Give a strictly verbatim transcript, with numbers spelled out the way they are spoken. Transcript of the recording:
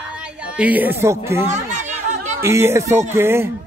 ¿Y eso qué? ¿Y eso qué?